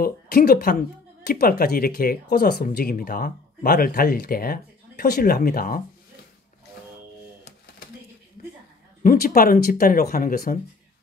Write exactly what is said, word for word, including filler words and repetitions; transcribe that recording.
긴급한 깃발까지 이렇게 꽂아서 움직입니다. 말을 달릴 때 표시를 합니다. 눈치 빠른 집단이라고 하는 것은.